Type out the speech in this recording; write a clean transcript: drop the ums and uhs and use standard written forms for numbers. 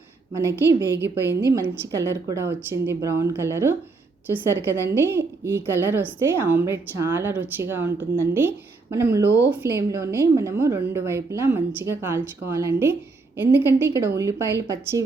మనకి వేగిపోయింది, మంచి కలర్ కూడా వచ్చింది, బ్రౌన్ కలరు. చూసారు కదండి, ఈ కలర్ వస్తే ఆమ్లెట్ చాలా రుచిగా ఉంటుందండి. మనం లో ఫ్లేమ్లోనే మనము రెండు వైపులా మంచిగా కాల్చుకోవాలండి. ఎందుకంటే ఇక్కడ ఉల్లిపాయలు పచ్చి